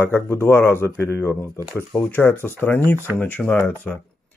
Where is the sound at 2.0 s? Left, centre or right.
Left.